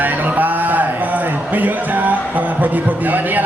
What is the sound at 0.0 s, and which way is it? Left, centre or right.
A man's voice, right.